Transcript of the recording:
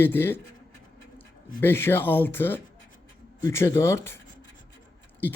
7, 5'e 6, 3'e 4.